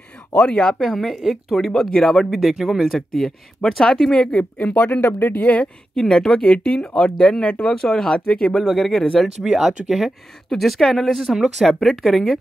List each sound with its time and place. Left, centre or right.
0.4 s speech: left
0.8 s speech: centre
1.9 s speech: centre
2.3 s speech: centre
2.9 s speech: centre
3.8 s speech: centre
4.2 s speech: left
4.7 s speech: left
5.9 s speech: centre
8.5 s speech: centre
9.4 s speech: centre
11.3 s speech: centre